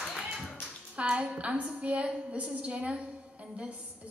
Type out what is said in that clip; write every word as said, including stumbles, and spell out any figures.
Hi, I'm Sophia, this is Jaina, and this is